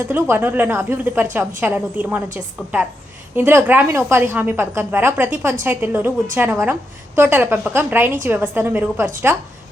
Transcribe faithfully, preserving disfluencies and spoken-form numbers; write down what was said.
వనరులను అభివృద్ధిపరిచే అంశాలను తీర్మానం చేసుకుంటారు. ఇందులో గ్రామీణ ఉపాధి హామీ పథకం ద్వారా ప్రతి పంచాయతీల్లోనూ ఉద్యానవనం, తోటల పెంపకం, డ్రైనేజీ వ్యవస్థను మెరుగుపరచుట.